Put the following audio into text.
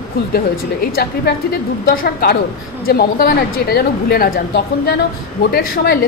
খুলতে হয়েছিল। এই চাকরি প্রার্থীদের দুর্দশার কারণ যে মমতা ব্যানার্জি, এটা যেন ভুলে না যান। তখন যেন ভোটের সময়।